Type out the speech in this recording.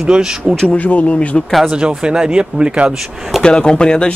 Dois últimos volumes do Casa de Alfenaria, publicados pela Companhia das